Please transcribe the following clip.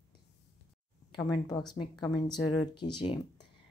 Comment box में comment ज़रूर कीजिए।